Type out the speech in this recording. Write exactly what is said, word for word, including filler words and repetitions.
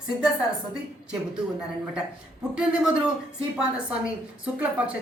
సిద్ధ సరస్వతి చెబుతూ ఉన్నారనమాట. పుట్టినది మొదలు శ్రీపాద స్వామి శుక్లపక్ష.